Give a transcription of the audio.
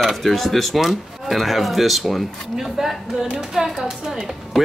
There's this one, and I have this one. The new pack outside. We